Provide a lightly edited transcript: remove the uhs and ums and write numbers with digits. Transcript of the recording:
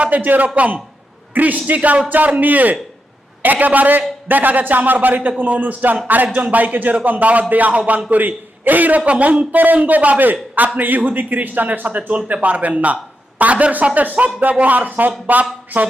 সাথে যেরকম কৃষ্টি কালচার নিয়ে একেবারে দেখা গেছে আমার বাড়িতে কোনো অনুষ্ঠান, আরেকজন ভাইকে যেরকম দাওয়াত দিয়ে আহ্বান করি, এই রকম অন্তরঙ্গ ভাবে আপনি ইহুদি খ্রিস্টানের সাথে চলতে পারবেন না। তাদের সাথে সৎ ব্যবহার, সৎভাব, সৎ।